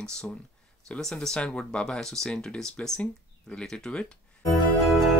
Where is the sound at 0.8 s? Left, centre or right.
Centre.